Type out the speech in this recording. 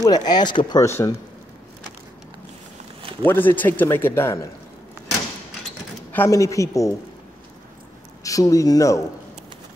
Were to ask a person, what does it take to make a diamond? How many people truly know?